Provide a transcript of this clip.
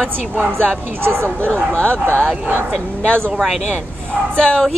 Once he warms up, he's just a little love bug. He wants to nuzzle right in. So he